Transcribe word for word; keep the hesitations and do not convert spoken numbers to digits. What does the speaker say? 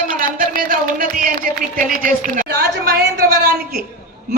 మనందరి మీద ఉన్నది అని చెప్పి మీకు తెలియజేస్తున్నా. రాజమహేంద్రవరానికి.